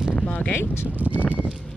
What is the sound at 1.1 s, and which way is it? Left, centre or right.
Speech, left.